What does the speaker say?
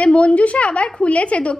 মঞ্জুষা আবার খুলেছে।